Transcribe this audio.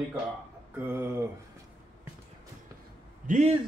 그러니까 그.